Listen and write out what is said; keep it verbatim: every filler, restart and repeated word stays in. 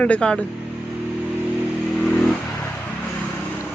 ഉണ്ട് കാട്.